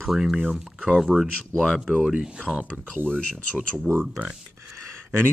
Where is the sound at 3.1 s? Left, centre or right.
Centre.